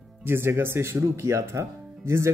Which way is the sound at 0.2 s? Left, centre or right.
Right.